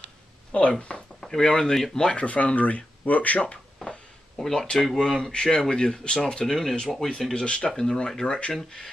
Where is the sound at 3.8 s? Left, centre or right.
Left.